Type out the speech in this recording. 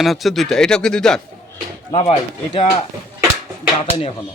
এখানে হচ্ছে দুইটা, এটাও কি দুই দাঁত? না ভাই, এটা দাঁতায়নি এখনো।